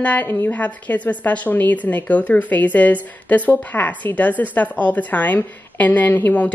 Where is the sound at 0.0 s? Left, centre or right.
Left.